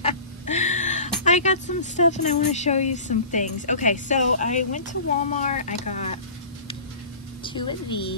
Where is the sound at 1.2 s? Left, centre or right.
Left.